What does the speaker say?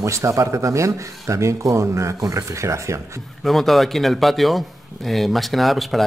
Esta parte también con refrigeración. Lo he montado aquí en el patio, más que nada pues para